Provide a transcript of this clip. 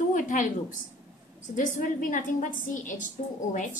Two ethyl groups. So this will be nothing but CH2OH.